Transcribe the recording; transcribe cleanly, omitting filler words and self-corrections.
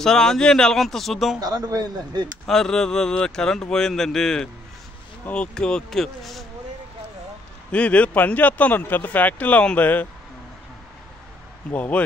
Sir on చేయండి, ఎలాగంత చూద్దాం. Current పోయిందండి. అర్రే కరెంట్ పోయిందండి. ఓకే ఓకే, ఇదేదో పని చేస్తానండి, పెద్ద ఫ్యాక్టరీలా ఉంది బాబోయ్.